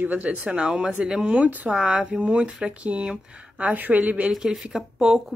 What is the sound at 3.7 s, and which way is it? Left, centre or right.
Speech, right.